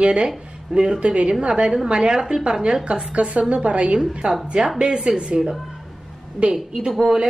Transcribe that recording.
ഇങ്ങനെ വീർത്ത് വരും. അതായത് മലയാളത്തിൽ പറഞ്ഞാൽ കസ്കസ് എന്ന് പറയും, സബ്ജ, ബേസിൽ സീഡ്. ദേ ഇതുപോലെ.